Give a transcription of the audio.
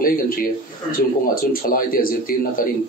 Hlei kan hria. Chung kawngah chuan thalai te zirtirna kan in.